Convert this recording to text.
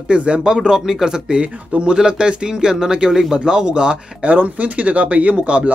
Zampa भी drop नहीं कर सकते। तो मुझे लगता है इस टीम के अंदर ना केवल एक बदलाव होगा, एरोन फिंच की जगह पे ये मुकाबला।